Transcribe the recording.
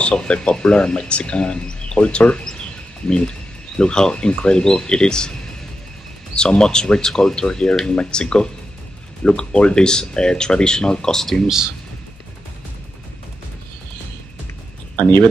Of the popular Mexican culture. I mean, look how incredible it is. So much rich culture here in Mexico. Look all these traditional costumes. And even